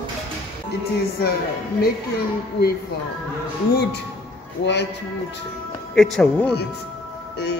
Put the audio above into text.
It is making with wood, white wood. It's a wood. It's